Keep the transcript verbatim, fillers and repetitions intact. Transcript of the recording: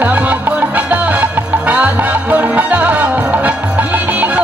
Ramkund Radhakund Giri.